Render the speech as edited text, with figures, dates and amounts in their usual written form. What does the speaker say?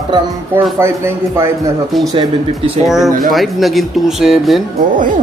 From 4,595 nasa 2,757 na lang. 4.5 naging 2.7. Oo, ayun.